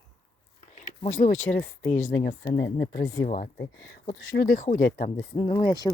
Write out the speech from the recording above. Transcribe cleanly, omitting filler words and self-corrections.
Можливо, через тиждень оце не прозівати. Отож люди ходять там десь. Ну, я ще.